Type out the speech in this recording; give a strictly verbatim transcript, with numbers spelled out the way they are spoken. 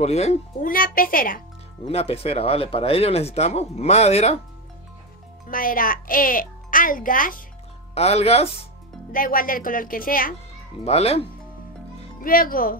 Boliven? Una pecera. Una pecera, vale. Para ello necesitamos madera. Madera, eh, algas. Algas. Da igual del color que sea. Vale. Luego.